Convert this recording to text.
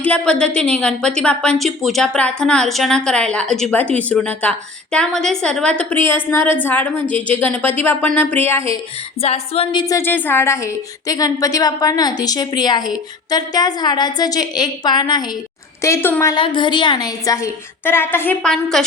पद्धतीने गणपती बाप्पांची पूजा, प्रार्थना, अर्चना करायला अजिबात विसरू नका. त्यामध्ये सर्वात प्रिय असणारं झाड म्हणजे जे गणपती बाप्पांना प्रिय आहे, जास्वंदीचं जे झाड आहे ते गणपती बाप्पांना अतिशय प्रिय आहे. तर त्या झाडाचं जे एक पान आहे ते तुम्हाला घरी आणायचं आहे. तर आता हे पान.